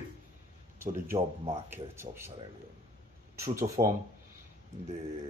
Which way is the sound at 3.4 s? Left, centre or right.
Centre.